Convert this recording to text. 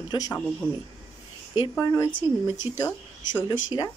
সমভূমি। এরপর রয়েছে নিমজ্জিত শৈলশিরা।